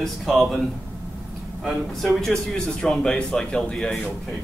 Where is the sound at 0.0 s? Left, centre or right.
Centre.